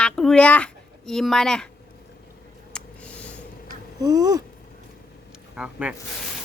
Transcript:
ากดูเลย อิ่มมาเนี่ย เอาแม่